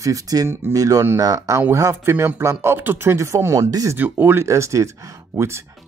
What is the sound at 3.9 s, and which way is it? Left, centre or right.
Speech, right.